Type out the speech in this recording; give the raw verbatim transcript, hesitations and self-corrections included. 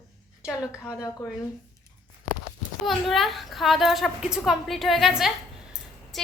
চলো খাওয়া দাওয়া করে নিই। বন্ধুরা, খাওয়া দাওয়া সব কিছু কমপ্লিট হয়ে গেছে।